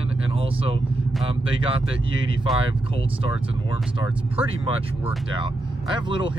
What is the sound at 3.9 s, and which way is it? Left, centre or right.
Speech, centre.